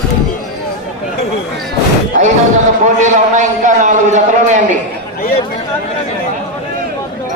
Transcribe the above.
ఐదో జత పోటీలో ఉన్నాయి. ఇంకా 4 జతలు ఉన్నాయండి.